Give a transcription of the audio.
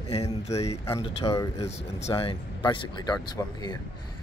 And the undertow is insane. Basically, don't swim here.